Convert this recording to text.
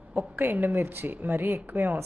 ఒక్క ఎండుమిర్చి, మరీ ఎక్కువ.